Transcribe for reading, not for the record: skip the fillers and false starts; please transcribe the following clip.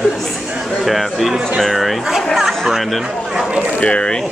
Kathy, Mary, Brendan, Gary.